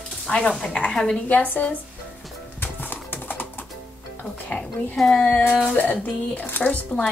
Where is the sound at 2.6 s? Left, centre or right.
Left.